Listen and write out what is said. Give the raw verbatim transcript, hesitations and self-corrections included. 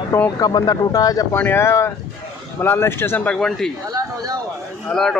टोंक का बंदा टूटा है जब पानी आया है। Malana station Bhagwanti alert.